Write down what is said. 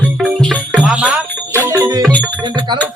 ஆமா, என்ன இது என்று கனவு.